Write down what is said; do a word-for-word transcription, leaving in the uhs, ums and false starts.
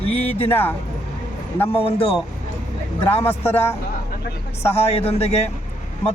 ಈ ದಿನ ನಮ್ಮ ಒಂದು ಗ್ರಾಮಸ್ಥರ ಸಹಾಯದೊಂದಿಗೆ.